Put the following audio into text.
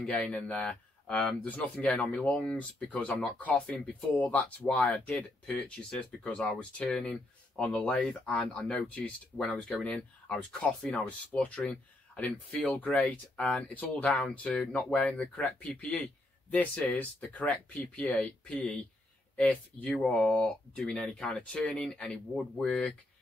Going in there. There's nothing going on my lungs because I'm not coughing. Before, that's why I did purchase this, because I was turning on the lathe and I noticed when I was going in, I was coughing, I was spluttering, I didn't feel great, and it's all down to not wearing the correct PPE. This is the correct PPE if you are doing any kind of turning, any woodwork.